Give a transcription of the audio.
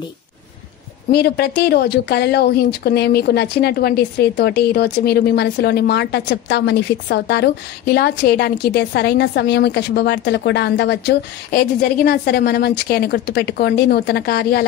మీరు ప్రతిరోజు కలలో ఊహించుకునే మీకు నచ్చినటువంటి స్త్రీతోటి ఈరోజు మీరు మీ మనసులోని మాట చెప్తామని ఫిక్స్ అవుతారు. ఇలా చేయడానికి ఇదే సరైన సమయం. ఇక శుభవార్తలు కూడా అందవచ్చు. ఏది జరిగినా సరే మన మంచికే అని గుర్తుపెట్టుకోండి. నూతన కార్యాల